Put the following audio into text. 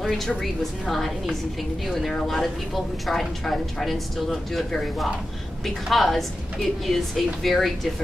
Learning to read was not an easy thing to do, and there are a lot of people who tried and tried and tried and still don't do it very well because it is a very difficult.